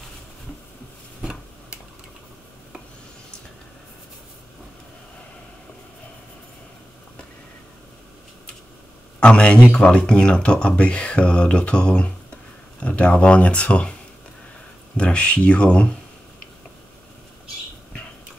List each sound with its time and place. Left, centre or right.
9.2 s speech: centre
15.0 s speech: left